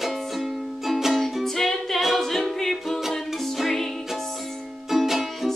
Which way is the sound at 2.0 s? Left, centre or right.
Centre.